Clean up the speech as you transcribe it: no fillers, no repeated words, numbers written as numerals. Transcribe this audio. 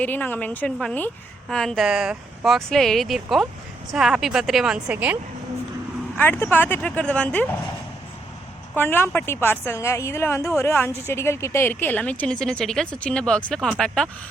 நாங்கள் மென்ஷன் பண்ணி அந்த பாக்ஸில் எழுதியிருக்கோம். So happy birthday once again. அடுத்து பார்த்துட்டு இருக்கிறது வந்து கொண்டலாம்பட்டி பார்சலுங்க. இதில் வந்து ஒரு 5 செடிகள் கிட்டே இருக்குது. எல்லாமே சின்ன சின்ன செடிகள். ஸோ சின்ன பாக்ஸில் காம்பேக்டாக